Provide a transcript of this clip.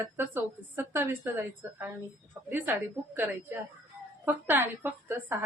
733427ला जायचं आणि आपली साडी बुक करायची आहे. फक्त आणि फक्त 6.